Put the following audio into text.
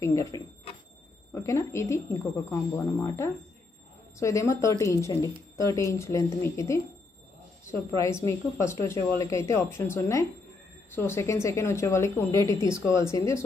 Finger ring. ఓకేనా? ఇది ఇంకొక కాంబో అనమాట. సో ఇదేమో 30 ఇంచ్ అండి, 30 ఇంచ్ లెంత్ మీకు ఇది. సో ప్రైస్ మీకు ఫస్ట్ వచ్చే వాళ్ళకి అయితే ఆప్షన్స్ ఉన్నాయి. సో సెకండ్ వచ్చే వాళ్ళకి ఉండేటి తీసుకోవాల్సింది.